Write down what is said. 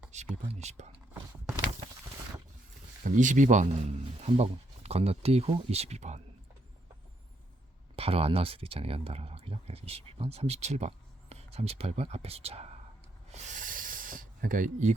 12번, 20번. 그럼 22번 한번 건너뛰고 22번. 바로 안 나올 수도 있잖아요. 연달아서. 그죠? 그래서 22번, 37번, 38번 앞에 숫자. 그러니까.